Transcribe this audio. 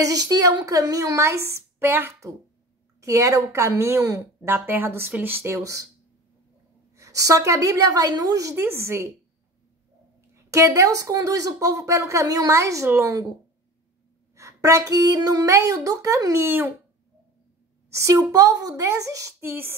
Existia um caminho mais perto, que era o caminho da terra dos filisteus. Só que a Bíblia vai nos dizer que Deus conduz o povo pelo caminho mais longo, para que no meio do caminho, se o povo desistisse,